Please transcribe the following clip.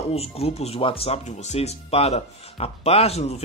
Os grupos de WhatsApp de vocês, para a página do